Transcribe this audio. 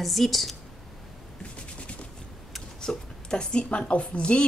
Sieht. So, das sieht man auf jeden